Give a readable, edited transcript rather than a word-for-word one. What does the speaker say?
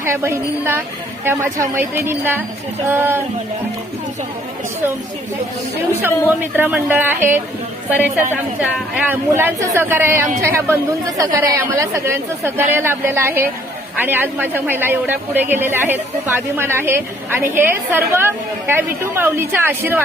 ह्या बहिणींना, ह्या माझ्या मैत्रिणींना, शिवशंभो मित्र मंडळ आहे. बरेचच आमच्या ह्या मुलांचं सहकार्य आहे, आमच्या ह्या बंधूंचं सहकार्य आहे, आम्हाला सगळ्यांचं सहकार्य लाभलेलं आहे आणि आज माझ्या महिला एवढ्या पुढे गेलेल्या आहेत, खूप अभिमान आहे आणि हे सर्व ह्या विठू माऊलीच्या आशीर्वाद.